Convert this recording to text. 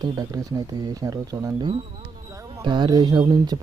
Decoration అయితే చేసినారు చూడండి. తయారు చేసినప్పటి నుంచి.